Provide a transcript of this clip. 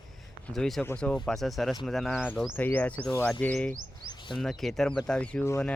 જોઈ શકો છો, પાછળ સરસ મજાના ઘઉં થઈ રહ્યા છે. તો આજે તમને ખેતર બતાવીશું અને.